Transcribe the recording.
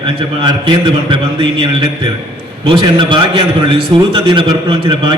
ಅಂಚ ಆರ್ ಕೇಂದ್ರ ಪನ್ಪೆ ಬಂದು ಇನ್ನೇನು ಲೆತ್ತೇವೆ. ಬಹುಶಃ ಎನ್ನ ಭಾಗ್ಯ ಅಂತ ಬರಲಿ, ಸುರುತ ದಿನ ಬರ್ಪುನಂಚಿನ ಭಾಗ್ಯ.